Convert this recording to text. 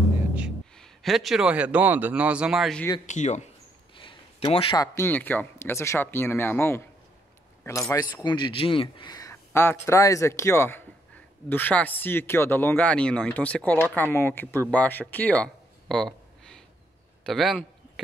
Retirou a redonda, nós vamos agir aqui, ó. Tem uma chapinha aqui, ó. Essa chapinha na minha mão, ela vai escondidinha atrás aqui, ó, do chassi aqui, ó, da longarina, ó. Então você coloca a mão aqui por baixo aqui, ó, ó. Tá vendo?